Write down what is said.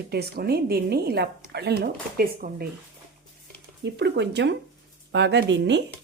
చుట్టేసుకొని దీన్ని ఇలా పళ్ళెంలో పెట్టేసుకోండి. ఇప్పుడు కొంచెం బాగా దీన్ని